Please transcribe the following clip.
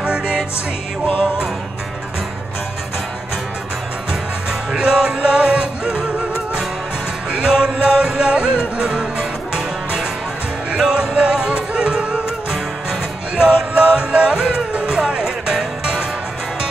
Did see one. Lord, Lord, Lord, Lord, Lord, Lord, Lord, Lord, Lord, Lord. All right, hit it, man.